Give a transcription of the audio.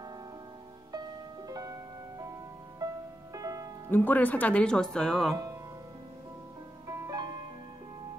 눈꼬리를 살짝 내려주었어요.